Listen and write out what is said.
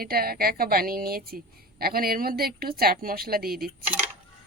এটা একা একা বানিয়ে নিয়েছি। এখন এর মধ্যে একটু চাট মশলা দিয়ে দিচ্ছি।